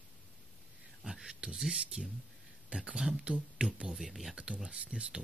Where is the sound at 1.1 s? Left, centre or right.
Centre.